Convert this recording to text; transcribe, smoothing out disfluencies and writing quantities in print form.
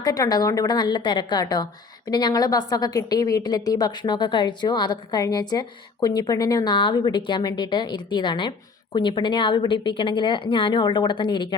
മാർക്കറ്റുണ്ട്, അതുകൊണ്ട് ഇവിടെ നല്ല തിരക്കാട്ടോ. പിന്നെ ഞങ്ങൾ ബസ്സൊക്കെ കിട്ടി വീട്ടിലെത്തി ഭക്ഷണമൊക്കെ കഴിച്ചു. അതൊക്കെ കഴിഞ്ഞേച്ച് കുഞ്ഞിപ്പെണ്ണിനെ ഒന്ന് ആവി പിടിക്കാൻ വേണ്ടിയിട്ട് ഇരുത്തിയതാണ്. കുഞ്ഞിപ്പെണ്ണിനെ ആവി പിടിപ്പിക്കണമെങ്കിൽ ഞാനും അവളുടെ കൂടെ തന്നെ ഇരിക്കണം.